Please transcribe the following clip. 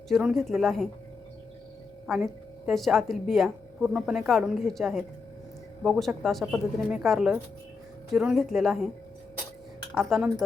चिरून घेतलेलं आहे आणि त्याच्या आतील बिया पूर्णपणे काढून घ्यायच्या आहेत. बघू शकता, अशा पद्धतीने मी कारलं चिरून घेतलेलं आहे. आता नंतर.